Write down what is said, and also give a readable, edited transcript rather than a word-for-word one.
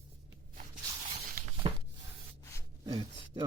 Evet.